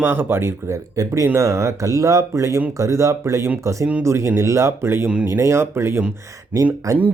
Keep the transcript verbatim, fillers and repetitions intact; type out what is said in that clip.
பாடியிருக்கிறார். எப்படின்னா, கல்லா பிழையும் கருதா பிழையும் கசிந்துருகி நில்லா பிழையும் நினையா பிழையும் நின் அஞ்ச.